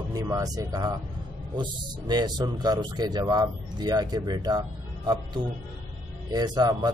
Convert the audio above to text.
अपनी माँ से कहा। उसने सुनकर उसके जवाब दिया कि बेटा, अब तू ऐसा मत।